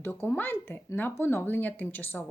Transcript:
Документи на поновлення тимчасового.